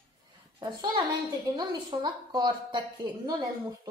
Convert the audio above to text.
Solamente che non mi sono accorta che non è molto